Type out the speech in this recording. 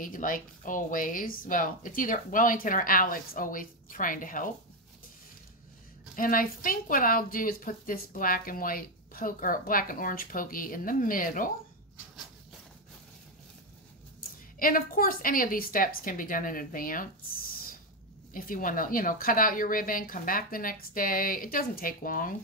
Like always. Well, it's either Wellington or Alex always trying to help. And I think what I'll do is put this black and white poke or black and orange pokey in the middle. And of course, any of these steps can be done in advance. If you want to, you know, cut out your ribbon, come back the next day. It doesn't take long.